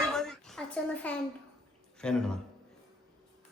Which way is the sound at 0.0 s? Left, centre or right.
Centre.